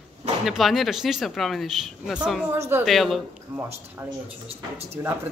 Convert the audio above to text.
Ne planiraš ništa da promeniš na svom telu? Možda, ali neću ništa pričati unapred.